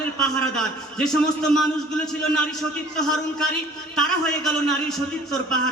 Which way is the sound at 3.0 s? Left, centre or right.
Centre.